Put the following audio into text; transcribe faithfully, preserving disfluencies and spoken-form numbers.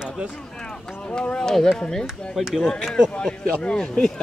Want this? Oh, is that for me? Might be a little cold. Yeah.